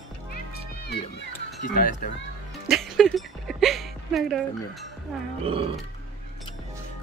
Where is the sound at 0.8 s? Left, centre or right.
Left.